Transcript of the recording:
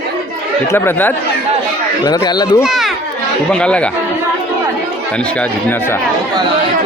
घेतला प्रसाद? प्रसाद खाल्ला तू? तू पण खाल्ला का? तनिष्का, जिज्ञासा.